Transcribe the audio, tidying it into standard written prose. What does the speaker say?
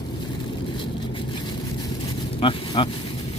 มา เอา